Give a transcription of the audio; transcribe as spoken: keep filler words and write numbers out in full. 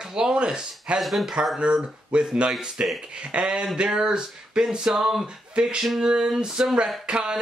Clonus has been partnered with Nightstick, and there's been some fiction and some retcon.